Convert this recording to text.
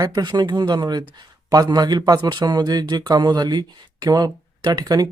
काय प्रश्न घेऊन जाणार आहेत? मागील 5 वर्षामध्ये जे कामं झाली किंवा त्या ठिकाणी.